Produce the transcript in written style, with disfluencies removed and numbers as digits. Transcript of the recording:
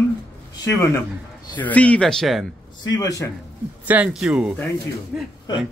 Shivanam. Szívesen. Szívesen. Thank you. Thank you. Thank.